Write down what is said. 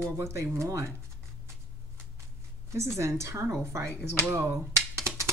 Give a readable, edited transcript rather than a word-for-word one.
What they want. This is an internal fight as well.